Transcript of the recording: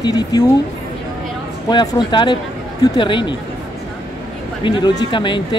Di più, puoi affrontare più terreni, quindi logicamente.